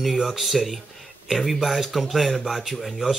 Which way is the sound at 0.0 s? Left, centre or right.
Centre.